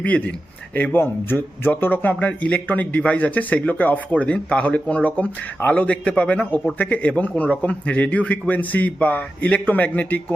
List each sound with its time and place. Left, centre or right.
0.0 s a man's voice: centre